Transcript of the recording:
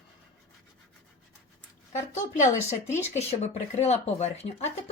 Картопля лише трішки, щоб прикрила поверхню. А тепер